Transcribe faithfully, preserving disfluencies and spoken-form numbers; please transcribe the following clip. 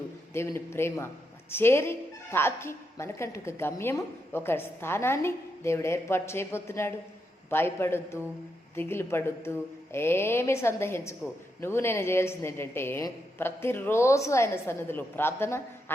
దేవుని ప్రేమ చేరి తాకి మనకంటూ ఒక గమ్యము, ఒక స్థానాన్ని దేవుడు ఏర్పాటు చేయబోతున్నాడు. భయపడొద్దు, దిగులు పడొద్దు, ఏమీ సందేహించకు. నువ్వు నేను చేయాల్సింది ఏంటంటే ప్రతిరోజు ఆయన సన్నిధిలో ప్రార్థన.